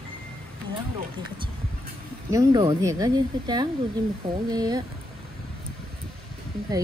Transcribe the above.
Nhấn độ thiệt á chứ. Nhấn độ thiệt á chứ, cái trán tôi chứ mà khổ ghê á. Em thấy.